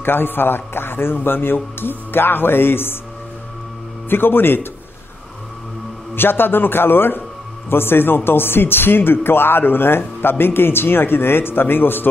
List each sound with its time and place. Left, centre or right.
0.0 s a man's voice: left
4.1 s a man's voice: left
6.1 s a man's voice: left